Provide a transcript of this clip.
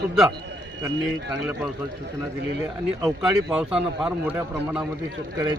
सुद्धा त्यांनी चांगल्या पावसाची सूचना दिलेली आहे आणि अवकाळी पावसानं फार मोठ्या प्रमाणामध्ये शेतकऱ्याची.